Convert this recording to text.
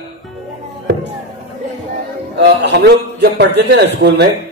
हम लोग जब पढ़ते थे ना स्कूल में।